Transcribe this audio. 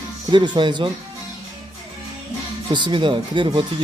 그대로 좌회전. 좋습니다. 그대로 버티기.